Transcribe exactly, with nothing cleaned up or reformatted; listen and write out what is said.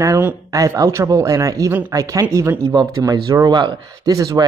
I don't I have Ultra Ball, and I even I can't even evolve to my Zoroark. This is where